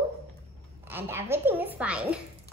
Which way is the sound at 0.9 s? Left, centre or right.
Centre.